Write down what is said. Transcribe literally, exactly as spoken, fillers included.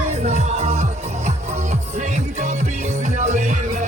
Дзвінка пісня лине.